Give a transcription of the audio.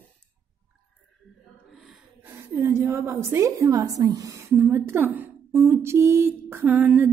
એનો જવાબ આવશે વાસણી. નંબર 3, ઊંચી ખાન.